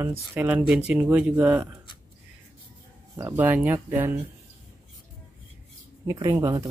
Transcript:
Setelan bensin gue juga nggak banyak dan ini kering banget.